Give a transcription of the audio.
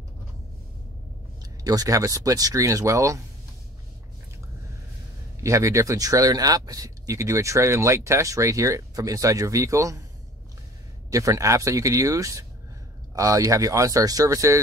You also have a split screen as well. You have your different trailering apps. You can do a trailering light test right here from inside your vehicle. Different apps that you could use. You have your OnStar services.